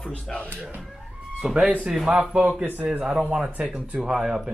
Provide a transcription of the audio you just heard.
Freestyle. So basically, my focus is I don't want to take them too high up.